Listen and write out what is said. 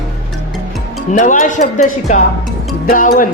नवा शब्द शिका, द्रावण.